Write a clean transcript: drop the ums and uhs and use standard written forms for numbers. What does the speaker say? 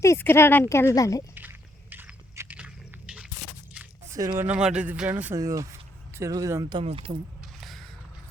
తీసుకురావడానికి వెళ్ళాలి. చెరువు అన్నమాట ఇది ఫ్రెండ్స్. ఇదిగో చెరువు ఇదంతా మొత్తం.